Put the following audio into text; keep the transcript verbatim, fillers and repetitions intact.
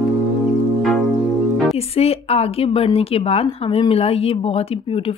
इससे आगे बढ़ने के बाद हमें मिला ये बहुत ही ब्यूटीफुल।